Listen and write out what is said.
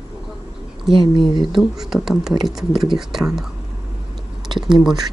Я имею в виду, что там творится в других странах. Что-то мне больше.